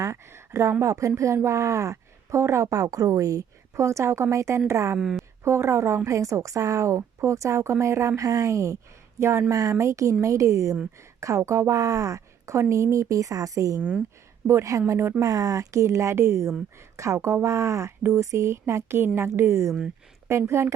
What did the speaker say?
ร้องบอกเพื่อนๆว่า พวกเราเป่าขลุ่ย พวกเจ้าก็ไม่เต้นรำ พวกเราร้องเพลงโศกเศร้า พวกเจ้าก็ไม่ร่ำไห้ ยอห์นมาไม่กินไม่ดื่ม เขาก็ว่า คนนี้มีปีศาจสิง บุตรแห่งมนุษย์มากินและดื่ม เขาก็ว่า ดูซินักกินนักดื่ม เป็นเพื่อน